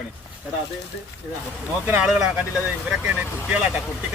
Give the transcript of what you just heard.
എടാ, അത് നോക്കുന്ന ആളുകളാണ് കണ്ടില്ലത്. ഇവരൊക്കെയാണ് കുട്ടികളാട്ടാ. കുട്ടി.